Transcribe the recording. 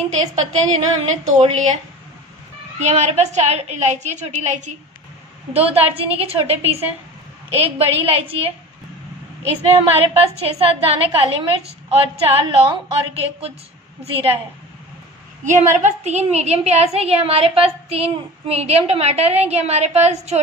तेज़ पत्ते हैं जिन्हें हमने तोड़ लिया है। ये हमारे पास 4 इलायची है, छोटी इलायची, 2 दालचीनी के छोटे पीस हैं, 1 बड़ी इलायची है। इसमें हमारे पास 6-7 दाने काली मिर्च और 4 लौंग और कुछ ज़ीरा है। ये हमारे पास 3 मीडियम प्याज है, ये हमारे पास 3 मीडियम टमाटर हैं, ये हमारे पास।